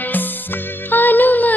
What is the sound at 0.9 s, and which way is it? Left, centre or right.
Music, left.